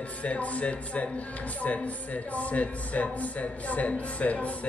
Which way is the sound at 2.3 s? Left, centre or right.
Left.